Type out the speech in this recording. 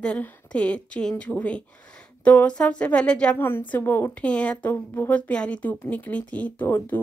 थे चेंज हुए। तो सबसे पहले जब हम सुबह उठे हैं तो बहुत प्यारी धूप निकली थी, तो।